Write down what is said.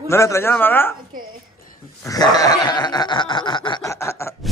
¿No le extrañó la mamá? ¿Qué?